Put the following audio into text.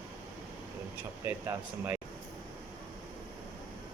เดินช็อปได้ตามสมัย